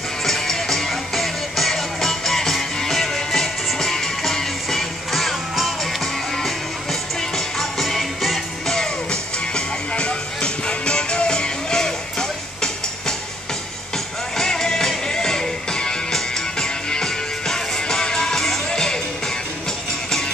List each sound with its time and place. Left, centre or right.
0.2 s music: centre
8.7 s music: centre